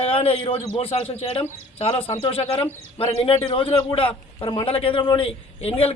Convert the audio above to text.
ఈరోజు bore sanction చేయడం చాలా సంతోషకరం. మరి నిన్నటి రోజున కూడా మరి మండల కేంద్రంలోని ఎన్ఎల్.